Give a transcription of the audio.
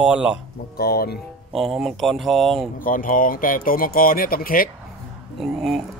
รเหรอ มังกร อ๋อมังกรทอง มังกรทอง แต่ตัวมังกรเนี่ยต้องเช็ค